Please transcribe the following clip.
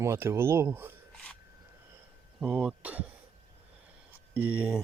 Мати вологу. От. І